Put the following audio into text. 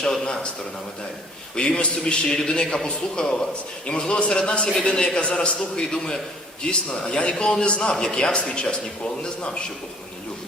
Одна сторона медалі. Уявімо собі, що є людина, яка послухала вас. І, можливо, серед нас є людина, яка зараз слухає і думає: дійсно, а я ніколи не знав, як я в свій час ніколи не знав, що Бог мене любить.